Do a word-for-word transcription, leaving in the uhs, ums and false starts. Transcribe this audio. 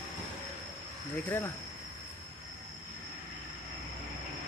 देख रहे हैं ना।